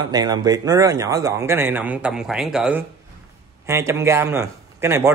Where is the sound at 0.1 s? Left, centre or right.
Centre.